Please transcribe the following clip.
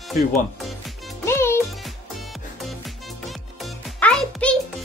Who won? Me. I beat.